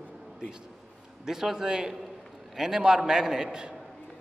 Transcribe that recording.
This was a NMR magnet.